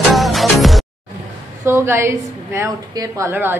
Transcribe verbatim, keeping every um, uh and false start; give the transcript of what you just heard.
So guys मैं उठ के पार्लर आ।